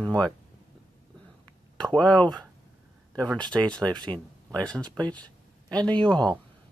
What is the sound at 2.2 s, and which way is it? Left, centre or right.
Speech, centre.